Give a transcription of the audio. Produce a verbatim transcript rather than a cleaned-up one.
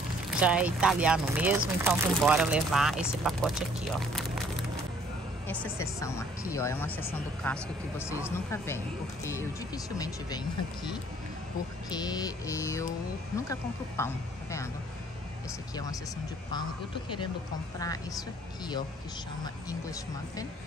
Já é italiano mesmo, então vambora levar esse pacote aqui, ó. Essa seção aqui, ó, é uma seção do Costco que vocês nunca vêm, porque eu dificilmente venho aqui, porque eu nunca compro pão, tá vendo? Esse aqui é uma seção de pão. Eu tô querendo comprar isso aqui, ó, que chama English Muffin.